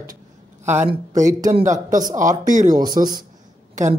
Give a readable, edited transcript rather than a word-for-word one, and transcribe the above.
And patent ductus arteriosus can